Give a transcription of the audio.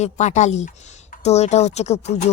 পাটালি। তো এটা হচ্ছে কি পুজো।